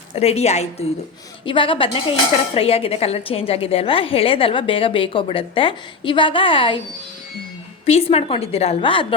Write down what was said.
Ready ಆಯಿತು ಇದು. ಇವಾಗ ಬದನೆಕಾಯಿ ಈ ಥರ ಫ್ರೈ ಆಗಿದೆ, ಕಲರ್ ಚೇಂಜ್ ಆಗಿದೆ ಅಲ್ವಾ, ಎಳೆದಲ್ವ, ಬೇಗ ಬೇಯ್ಕೊಬಿಡುತ್ತೆ. ಇವಾಗ ಪೀಸ್ ಮಾಡ್ಕೊಂಡಿದ್ದೀರ ಅಲ್ವಾ, ಅದ್ರ.